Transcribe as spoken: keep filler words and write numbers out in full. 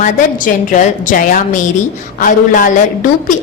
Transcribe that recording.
Mother general Jaya மேரி, அருளாளர் டூப்பி.